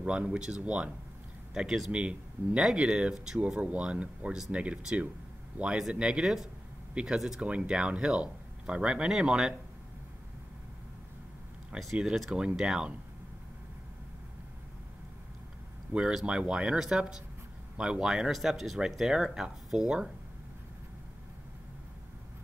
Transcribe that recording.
Run, which is 1. That gives me negative 2 over 1, or just negative 2. Why is it negative? Because it's going downhill. If I write my name on it, I see that it's going down. Where is my y-intercept? My y-intercept is right there at 4.